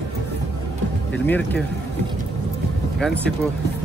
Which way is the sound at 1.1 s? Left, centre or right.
Centre.